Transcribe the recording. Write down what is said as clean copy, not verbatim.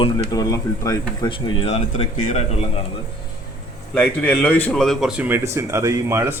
Litre വെള്ളം filtration കഴിഞ്ഞു. അതാണ് ഇത്ര ക്ലിയർ ആയിട്ട് വെള്ളം കാണുന്നത്. ലൈറ്റ് ഒരു യെല്ലോയിഷ് ഉള്ളത് കുറച്ച് മെഡിസിൻ, അത് ഈ മഴ.